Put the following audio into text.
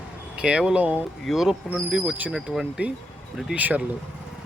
కేవలం యూరోప్ నుండి వచ్చినటువంటి బ్రిటిషర్లు.